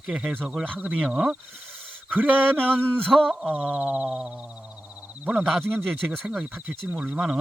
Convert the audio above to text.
해석을 하거든요. 그러면서 물론 나중에 이제 제가 생각이 바뀔지 모르지만은.